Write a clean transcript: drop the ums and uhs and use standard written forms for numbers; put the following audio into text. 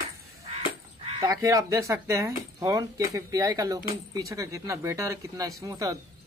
तो आखिर आप देख सकते हैं फोन K50i का लुकिंग पीछे का कितना बेटर है, कितना स्मूथ है।